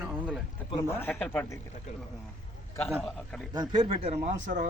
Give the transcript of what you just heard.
ఉందిలే, తక్కలపాడు దగ్గర. కాలువ అక్కడ. దాని పేరు పెట్టారు మానసరోవరం.